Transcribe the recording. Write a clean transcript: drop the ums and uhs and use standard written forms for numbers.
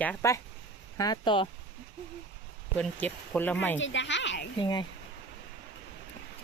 จ้ะไป หาต่อ เพิ่นเก็บผลไม้ Det här. นี่ไง